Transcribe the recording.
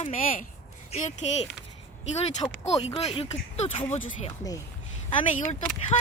다음에 이렇게 이걸 접고 이걸 이렇게 또 접어주세요. 네. 다음에 이걸 또 펴.